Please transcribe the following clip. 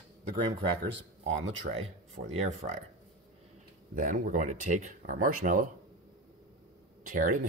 The graham crackers on the tray for the air fryer. Then we're going to take our marshmallow, tear it in